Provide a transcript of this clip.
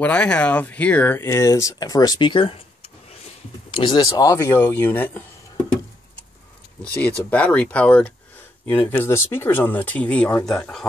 What I have here is, for a speaker, is this Auvio unit. You see, it's a battery-powered unit because the speakers on the TV aren't that